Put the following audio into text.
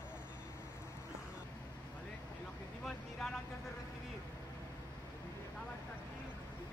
¿Vale? El objetivo es mirar antes de recibir. Si llegaba hasta aquí.